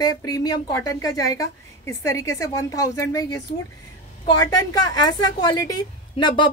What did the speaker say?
Premium cotton का जाएगा इस तरीके से 1000 में ये सूट। कॉटन का ऐसा क्वालिटी ना।